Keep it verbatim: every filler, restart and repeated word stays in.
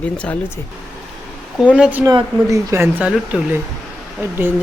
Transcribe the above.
बिन चालूच आहे. कोणच ना आतमध्ये, फॅन चालूच ठेवले. डेंजर.